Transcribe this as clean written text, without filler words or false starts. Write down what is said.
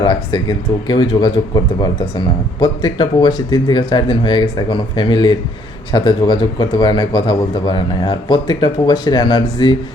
রাখছে, কিন্তু কেউই যোগাযোগ করতে পারতেছে না। প্রত্যেকটা প্রবাসী 3 থেকে 4 দিন হয়ে গেছে এখনো ফ্যামিলির সাথে যোগাযোগ করতে পারে না, কথা বলতে পারে না। আর প্রত্যেকটা প্রবাসীর এনার্জি।